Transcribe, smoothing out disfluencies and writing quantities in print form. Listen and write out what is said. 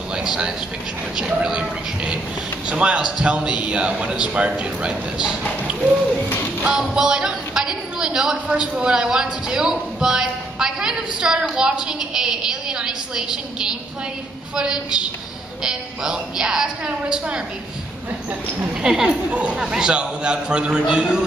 Like science fiction, which I really appreciate. So Miles, tell me what inspired you to write this? Well, I didn't really know at first what I wanted to do, but I kind of started watching a Alien Isolation gameplay footage, and well, yeah, that's kind of what inspired me. Cool. So without further ado,